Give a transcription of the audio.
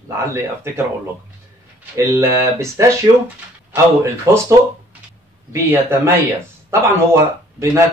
لعلي افتكر أقول لكم. ال pistachio أو الفستق بيتميز، طبعا هو بنكهه.